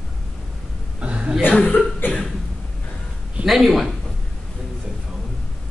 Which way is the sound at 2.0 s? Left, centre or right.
Left.